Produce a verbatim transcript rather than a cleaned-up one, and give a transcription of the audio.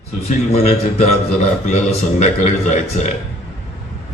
सुशील म्हणायचे, तर आज जरा आपल्याला संध्याकाळी जायचं आहे.